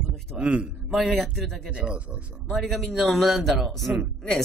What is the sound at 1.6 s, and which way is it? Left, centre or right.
Speech, centre.